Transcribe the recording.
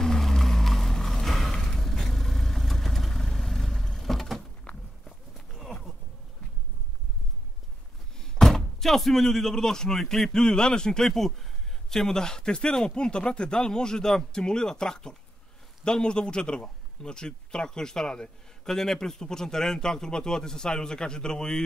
Ćao svima ljudi, dobrodošli u novi klip. Ljudi, u današnjem klipu ćemo da testiramo Punta, brate, da li može da simulira traktor. Da li može da vuče drva. Znači, traktori šta rade? Kad je nepristupačan teren, traktor, brate, uvati sa saljom, zakači drvo i